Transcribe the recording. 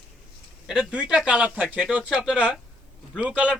এটা দুইটা কালার থাকছে। এটা হচ্ছে আপনারা ব্লু কালার।